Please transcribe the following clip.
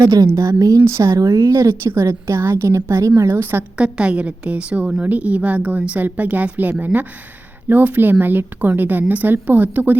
ಅದರಿಂದ ಮೀನು ಸಾರು ಒಳ್ಳೆ ರುಚಿ ಕೊಡುತ್ತೆ, ಹಾಗೆಯೇ ಪರಿಮಳವು ಸಖತ್ತಾಗಿರುತ್ತೆ. ಸೊ ನೋಡಿ, ಇವಾಗ ಒಂದು ಸ್ವಲ್ಪ ಗ್ಯಾಸ್ ಫ್ಲೇಮನ್ನು ಲೋ ಫ್ಲೇಮಲ್ಲಿ ಇಟ್ಕೊಂಡು ಇದನ್ನು ಸ್ವಲ್ಪ ಹೊತ್ತು ಕುದಿ.